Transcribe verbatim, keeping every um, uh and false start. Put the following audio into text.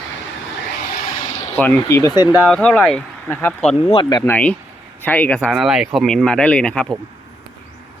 ผ่อนกี่เปอร์เซ็นต์ดาวน์เท่าไหร่นะครับผ่อนงวดแบบไหนใช้เอกสารอะไรคอมเมนต์มาได้เลยนะครับผม